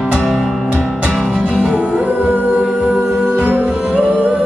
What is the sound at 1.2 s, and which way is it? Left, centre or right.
Music, right.